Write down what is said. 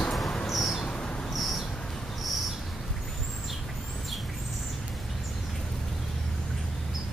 (no speech)